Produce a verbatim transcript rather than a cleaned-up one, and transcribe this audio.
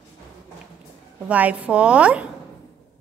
Y for.